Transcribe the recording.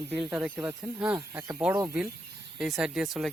বিলটা দেখতে পাচ্ছেন, হ্যাঁ, একটা বড় বিল এই সাইড দিয়ে চলে।